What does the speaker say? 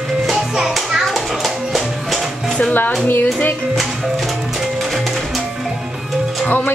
It's a loud music. It's a loud music. Oh my.